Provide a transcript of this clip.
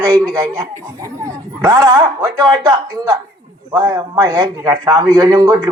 అయింది కానీ. రారా. వద్దు వద్దు ఇంకా. అమ్మ ఏంటి స్వామి ఎనుగొట్లు.